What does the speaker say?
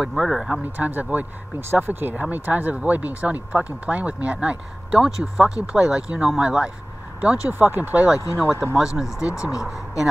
Murder? How many times I avoid being suffocated? How many times I avoid being somebody fucking playing with me at night? Don't you fucking play like you know my life. Don't you fucking play like you know what the Muslims did to me in a